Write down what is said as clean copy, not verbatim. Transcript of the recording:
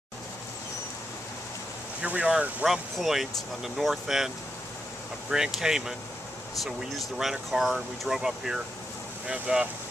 Here we are at Rum Point on the north end of Grand Cayman. So we used the rent-a-car and we drove up here. And